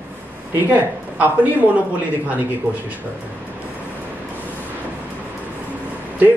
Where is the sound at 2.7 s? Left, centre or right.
Centre.